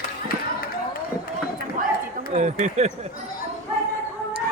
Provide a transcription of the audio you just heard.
จังหวะจริงๆต้อง เออ